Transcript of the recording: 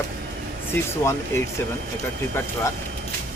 6187 একটা tipper truck.